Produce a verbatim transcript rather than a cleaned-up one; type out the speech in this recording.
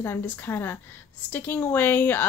I'm just kind of sticking away.